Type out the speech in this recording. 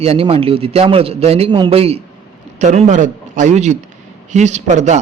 यांनी मांडली होती. त्यामुळेच दैनिक मुंबई तरुण भारत आयोजित ही स्पर्धा.